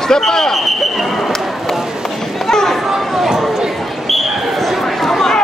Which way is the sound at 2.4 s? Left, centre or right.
Centre.